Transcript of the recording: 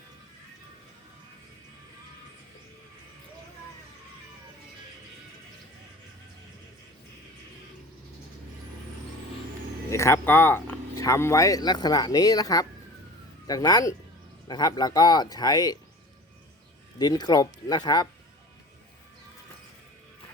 นี่ครับก็ชำไว้ลักษณะนี้นะครับ จากนั้น นะครับเราก็ใช้ ดินกลบนะครับ